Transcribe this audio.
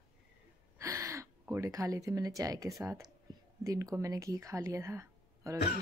पकौड़े खा लिए थे मैंने चाय के साथ। दिन को मैंने घी खा लिया था और अभी।